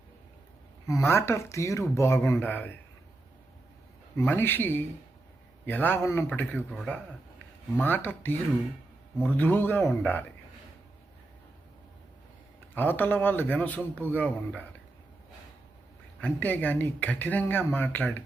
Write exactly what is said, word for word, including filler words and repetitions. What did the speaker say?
మాట తీరు బాగుండాలి. మనిషి ఎలా ఉన్నప్పటికీ కూడా మాట తీరు మృదువుగా ఉండాలి. అవతల వాళ్ళు వినసొంపుగా ఉండాలి. అంతేగాని కఠినంగా మాట్లాడితే.